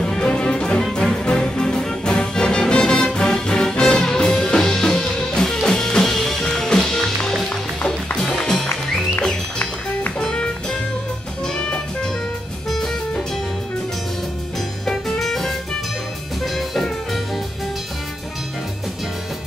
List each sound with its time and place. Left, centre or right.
0.2 s music: left
8.3 s music: centre
10.1 s music: left
12.6 s music: centre
14.9 s music: centre
16.5 s music: centre